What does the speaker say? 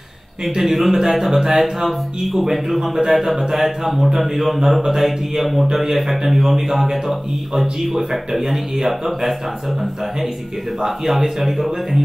Interneuron बताया था, ई को वेंट्रल हॉर्न बताया था, motor neuron nerve बताई थी, या मोटर या इफेक्टर न्यूरॉन भी कहा गया था, ई और जी को इफेक्टर, यानी ए आपका बेस्ट आंसर बनता है इसी केस में। बाकी आगे स्टडी करोगे कहीं।